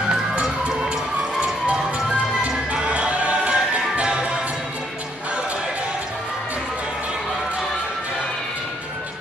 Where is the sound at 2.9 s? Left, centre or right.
Right.